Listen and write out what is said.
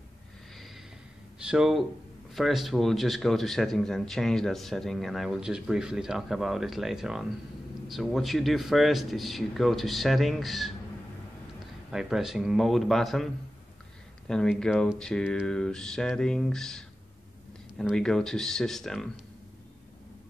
So first we'll just go to settings and change that setting, and I will just briefly talk about it later on. So what you do first is you go to settings by pressing mode button, then we go to settings and we go to system.